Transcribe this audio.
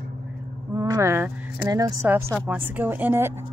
Mwah. And I know Soft Soft wants to go in it.